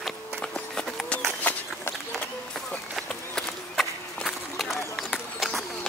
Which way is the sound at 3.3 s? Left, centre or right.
Centre.